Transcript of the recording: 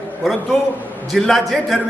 परंतु जिल्हा जे ठरवेल.